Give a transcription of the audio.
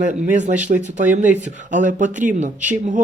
Ми знайшли цю таємницю, але потрібно чим.